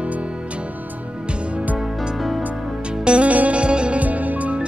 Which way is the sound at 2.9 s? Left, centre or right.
Right.